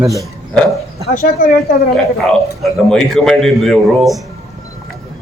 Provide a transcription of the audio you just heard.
ಹ? ಅಶೋಕ್ ಅವ್ರು ಹೇಳ್ತಾ ಇದ್ರಲ್ಲ. ನಮ್ಮ ಹೈಕಮಾಂಡ್ ಏನ್ರಿ ಅವರು?